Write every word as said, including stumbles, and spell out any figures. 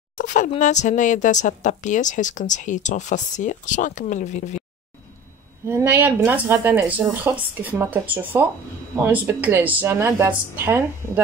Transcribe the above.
صافي البنات، هنايا دارت هاد الطابيات حيت كنت حيدتهم في السياق. شنو نكمل الفيديو. هنايا البنات غادا نعجن الخبز كيف ما كتشوفوا. المهم جبت العجانه، دارت الطحين.